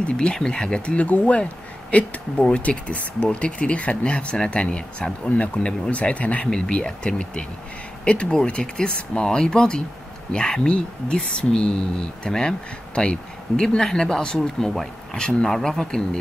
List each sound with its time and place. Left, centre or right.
0.0 s speech: centre